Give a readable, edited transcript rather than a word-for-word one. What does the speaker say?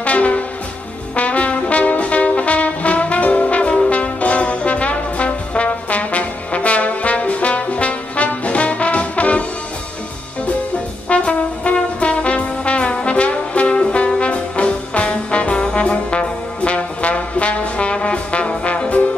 (no speech)